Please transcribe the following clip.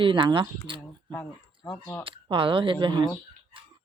หนังเนาะ หนังตั้งเพราะ พ่อเราเฮ็ดไว้ให้